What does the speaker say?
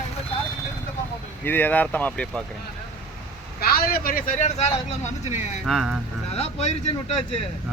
இது யதார்த்தமா அப்படியே பார்க்குறேன். காலையிலே பெரிய சரியான சார் அதுக்குள்ள வந்துச்சுனே. அதான் போயிருச்சுன்னு விட்டாச்சு.